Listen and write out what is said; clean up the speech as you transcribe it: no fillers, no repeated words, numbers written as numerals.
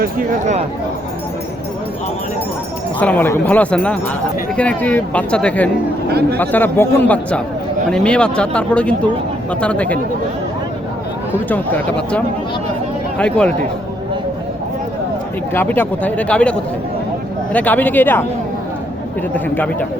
আসসালামু আলাইকুম, ভালো আছেন না? এখানে একটি বাচ্চা দেখেন, বাচ্চারা বকন বাচ্চা, মানে মেয়ে বাচ্চা, তারপরে কিন্তু বাচ্চারা দেখেন খুবই চমৎকার একটা বাচ্চা, হাই কোয়ালিটির। এই গাবিটা কোথায়? এটা গাবিটা কোথায়? এটা গাবিটা কি? এটা এটা দেখেন গাবিটা।